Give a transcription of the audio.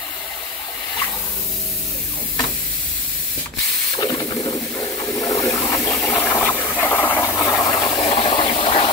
(no speech)